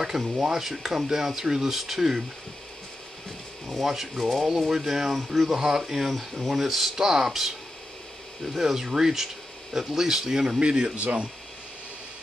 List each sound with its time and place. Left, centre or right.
0.2 s speech: centre
3.8 s speech: centre
8.5 s speech: centre
10.6 s speech: right
11.0 s speech: right